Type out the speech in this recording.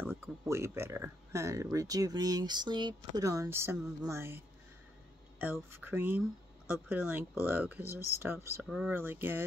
I look way better. I had a rejuvenating sleep, put on some of my e.l.f. cream. I'll put a link below because this stuff's really good.